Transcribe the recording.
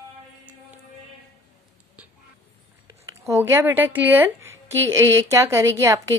हो गया बेटा क्लियर कि ये क्या करेगी, आपके।